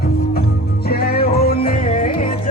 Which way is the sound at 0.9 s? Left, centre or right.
Left.